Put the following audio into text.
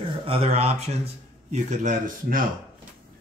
There are other options, you could let us know.